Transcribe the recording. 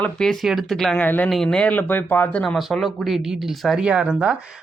பேசி எடுத்துக்கலாங்க. இல்லை நீங்கள் நேரில் போய் பார்த்து நம்ம சொல்லக்கூடிய டீட்டெயில் சரியாக இருந்தால்.